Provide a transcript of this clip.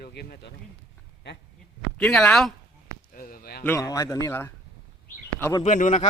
กินไหมตัวนี้ กินกันแล้ว เออไปเอา ลุงเอาไว้ตัวนี้แล้วนะ เอาเพื่อนๆดูนะครับ